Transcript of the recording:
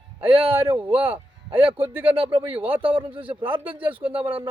అయ్యా ఆయన అయ్యా కొద్దిగా నా ప్రభు ఈ వాతావరణం చూసి ప్రార్థన చేసుకుందామని అన్న.